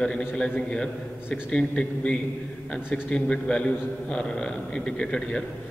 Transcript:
Are initializing here 16 tick B and 16-bit values are indicated here.